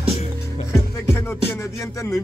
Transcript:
Gente que no tiene dientes no.